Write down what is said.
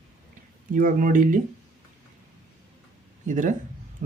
ಇವಾಗ ನೋಡಿ, ಇಲ್ಲಿ ಇದರ.